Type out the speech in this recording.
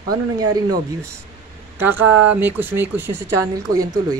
Paano nangyaring no views? Kaka-mekos-mekos nyo sa channel ko, yan tuloy.